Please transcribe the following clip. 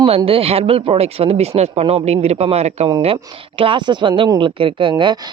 வந்து herbal products வந்து business பண்ணும் அப்படின்னு விருப்பமாக இருக்கவங்க கிளாஸஸ் வந்து உங்களுக்கு இருக்குங்க.